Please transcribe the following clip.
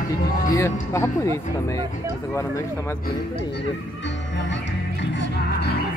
E de dia tava bonito também, mas agora à noite tá mais bonito ainda.